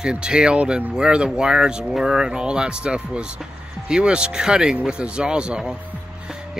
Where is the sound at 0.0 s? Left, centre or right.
Centre.